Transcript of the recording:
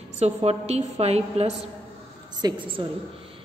So 45 plus 6, sorry.